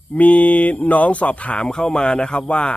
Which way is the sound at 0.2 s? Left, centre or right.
Left.